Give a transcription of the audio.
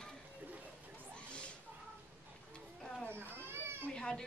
We had to.